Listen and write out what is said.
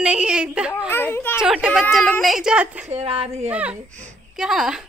नहीं है एकदम, छोटे बच्चे लोग नहीं जाते। छेरा रही है। क्या?